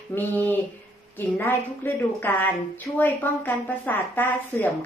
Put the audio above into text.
มีกินได้ทุกฤดูกาลช่วยป้องกันประสาทตาเสื่อม